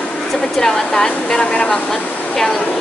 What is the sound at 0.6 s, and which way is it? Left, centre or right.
Speech, centre.